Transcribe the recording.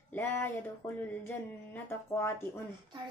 لا يدخل الجنة قاطع.